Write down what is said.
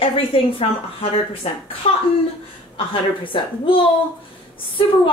Everything from 100% cotton, 100% wool, super.